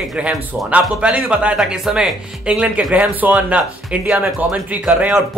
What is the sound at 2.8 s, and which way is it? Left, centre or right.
Speech, right.